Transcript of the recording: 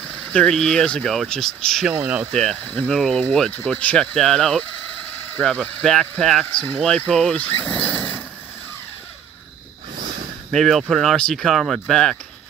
30 years ago. It's just chilling out there in the middle of the woods. We'll go check that out. Grab a backpack, some lipos. Maybe I'll put an RC car on my back.